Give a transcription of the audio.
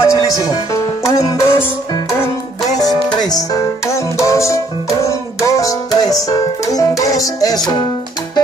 Facilísimo. 1, 2, 1, 2, 3. 1, 2, 1, 2, 3. 1, 2, eso.